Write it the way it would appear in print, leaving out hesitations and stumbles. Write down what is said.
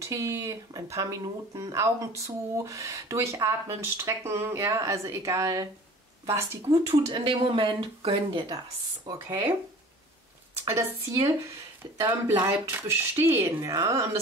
Tee, ein paar Minuten, Augen zu, durchatmen, strecken, ja, also egal, was dir gut tut in dem Moment, gönn dir das, okay? Das Ziel bleibt bestehen, ja, und